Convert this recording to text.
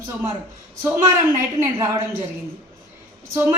సోమవారం నైట్ నేను రావడం జరిగింది. సోమవారం.